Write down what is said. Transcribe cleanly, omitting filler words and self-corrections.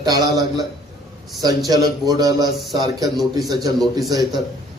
टाळा लागला. संचालक बोर्डाला सारख्या नोटिसाच्या नोटिसा येतात.